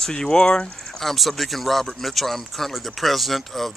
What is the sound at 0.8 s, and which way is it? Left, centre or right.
Speech, centre.